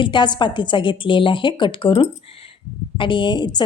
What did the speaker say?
त्याच पातीचा घेतलेला आहे कट करून. आणि.